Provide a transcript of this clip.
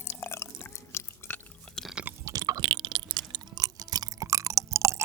(no speech)